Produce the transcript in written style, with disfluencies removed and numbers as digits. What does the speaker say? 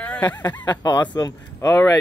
Awesome. All right.